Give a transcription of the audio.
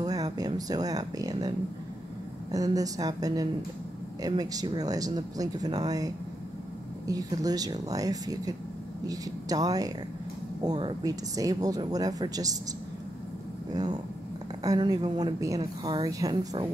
Happy, I'm so happy. And then this happened, and it makes you realize in the blink of an eye, you could lose your life, you could die or be disabled or whatever. Just, I don't even want to be in a car again for a